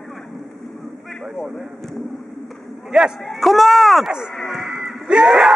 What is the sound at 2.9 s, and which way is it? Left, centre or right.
Speech, right.